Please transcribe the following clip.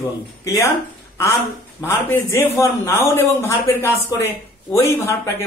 Clear? আর ভার্বের যে form noun এবং ভার্বের কাজ করে, ওই ভার্বটাকে।